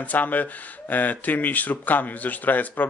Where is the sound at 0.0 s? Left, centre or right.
Left.